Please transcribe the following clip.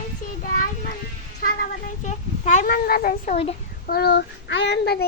Diamond সাদা বানাইছে, diamond বানাইছে, ওইটা হলো আয়ন বানাইছে।